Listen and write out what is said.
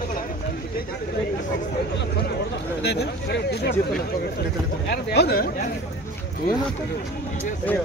ಹೌದಾ?